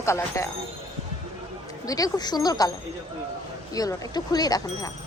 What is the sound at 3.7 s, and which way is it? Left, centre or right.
A woman's voice, centre.